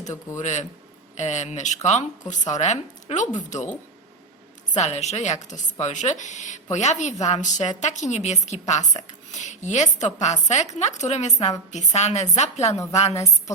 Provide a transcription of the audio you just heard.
Do góry myszką, kursorem lub w dół, zależy, jak ktoś spojrzy, pojawi Wam się taki niebieski pasek. Jest to pasek, na którym jest napisane zaplanowane spotkanie.